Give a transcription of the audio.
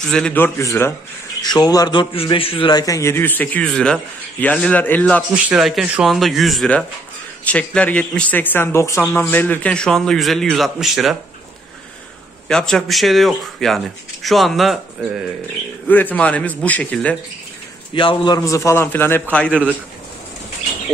350-400 lira. Şovlar 400-500 lirayken 700-800 lira. Yerliler 50-60 lirayken şu anda 100 lira. Çekler 70-80-90'dan verilirken şu anda 150-160 lira. Yapacak bir şey de yok yani. Şu anda üretimhanemiz bu şekilde. Yavrularımızı falan filan hep kaydırdık.